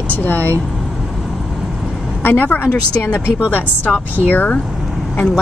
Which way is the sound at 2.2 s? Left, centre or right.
Left.